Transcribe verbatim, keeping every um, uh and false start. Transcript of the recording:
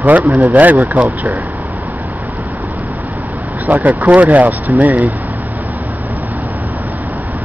Department of Agriculture. Looks like a courthouse to me.